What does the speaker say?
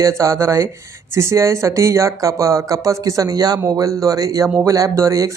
आधार आहे. CCIसाठी या कपास किसान या मोबाईल ॲपद्वारे एक.